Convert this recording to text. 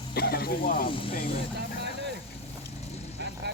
เพราะว่า